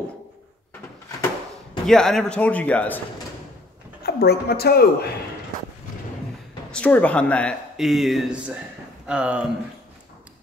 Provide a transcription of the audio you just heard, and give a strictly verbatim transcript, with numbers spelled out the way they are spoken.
Yeah, I never told you guys. I broke my toe. Story behind that is, um,